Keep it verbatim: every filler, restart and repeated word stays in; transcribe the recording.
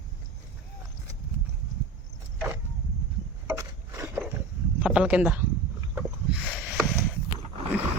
పట్టల కింద.